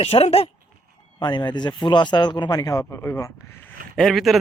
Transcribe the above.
সরেন তে পানি মারিতেছে, ফুল আসার কোনো পানি খাওয়া হইব না। এর ভিতরে।